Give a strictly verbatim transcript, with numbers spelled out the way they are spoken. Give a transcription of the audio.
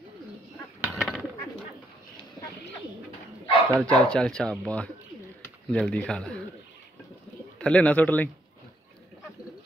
चल चल चल शाबाश, जल्दी खा लै, थल्ले ना सुट्ट लेई।